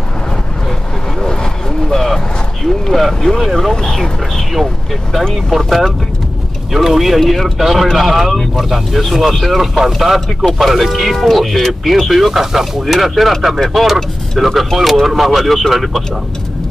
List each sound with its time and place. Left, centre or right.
1.2 s vehicle: centre
2.0 s vehicle: centre
3.4 s speech: centre
3.7 s a sound: centre
5.5 s speech: centre